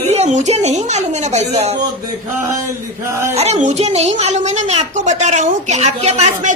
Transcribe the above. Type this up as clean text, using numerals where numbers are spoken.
ये मुझे नहीं मालूम है ना भाई साहब। को देखा है, लिखा है। अरे मुझे नहीं मालूम है ना, मैं आपको बता रहा हूँ कि आपके पास में।